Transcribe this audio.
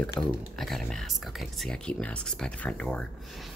Oh, I got a mask. Okay, see, I keep masks by the front door.